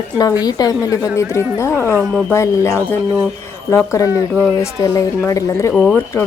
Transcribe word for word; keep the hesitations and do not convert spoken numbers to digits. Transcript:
ನಾವು ಈ ಟೈಮಲ್ಲಿ ಬಂದಿದ್ದರಿಂದ ಮೊಬೈಲ್ ಯಾವುದನ್ನು ಲಾಕರಲ್ಲಿ ಇಡುವ ವ್ಯವಸ್ಥೆ ಎಲ್ಲ ಏನು ಮಾಡಿಲ್ಲ. ಅಂದರೆ ಓವರ್ ಕ್ರೌಡ್.